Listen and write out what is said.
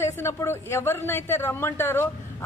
చేసినప్పుడు ఎవరినైతే రమ్మంటారో.